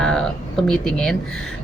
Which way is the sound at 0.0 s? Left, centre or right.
Centre.